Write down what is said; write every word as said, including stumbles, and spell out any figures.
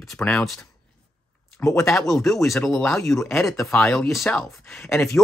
It's pronounced. But what that will do is it'll allow you to edit the file yourself. And if you're